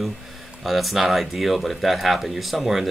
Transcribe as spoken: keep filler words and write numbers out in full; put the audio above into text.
Uh, that's not ideal, but if that happened, you're somewhere in the